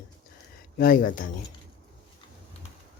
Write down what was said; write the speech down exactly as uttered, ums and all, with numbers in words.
이 아이가 당해.